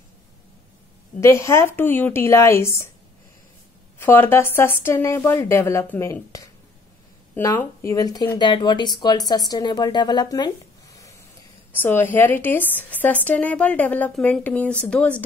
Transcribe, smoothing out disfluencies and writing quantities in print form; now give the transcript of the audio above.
They have to utilize for the sustainable development. Now you will think that what is called sustainable development? So here it is. Sustainable development means those